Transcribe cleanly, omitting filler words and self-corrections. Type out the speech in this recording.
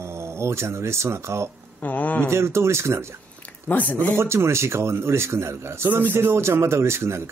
おーちゃんの嬉しそうな顔、見てると嬉しくなるじゃん。まずね。こっちも嬉しい顔、嬉しくなるから。それを見てるおーちゃんまた嬉しくなる。